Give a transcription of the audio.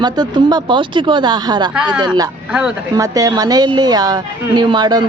ಮತ್ತು ತುಂಬಾ ಪೌಷ್ಟಿಕವಾದ ಆಹಾರ ಇದೆಲ್ಲ. ಹೌದ್ರಿ. ಮತ್ತೆ ಮನೆಯಲ್ಲಿ ನೀವು ಮಾಡೋ.